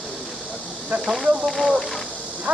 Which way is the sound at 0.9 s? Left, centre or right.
Right.